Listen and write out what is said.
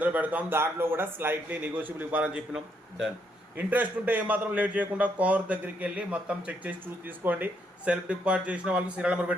పెడతాం. దాంట్లో కూడా స్లైట్లీ నెగోషియబుల్ ఇవ్వాలని చెప్పినాం. డన్. ఇంట్రెస్ట్ ఉంటే ఏమాత్రం లేట్ చేయకుండా కార్ దగ్గరికి వెళ్ళి మొత్తం చెక్ చేసి చూసి తీసుకోండి. సెల్ఫ్ డిపాజిట్ చేసిన వాళ్ళకి సీరియల్ నెంబర్.